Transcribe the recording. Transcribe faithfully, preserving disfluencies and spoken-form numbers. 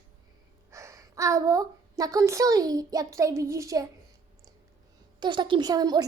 Albo na konsoli, jak tutaj widzicie, też takim samym.